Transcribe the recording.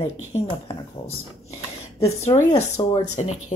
The King of Pentacles. The Three of Swords indicates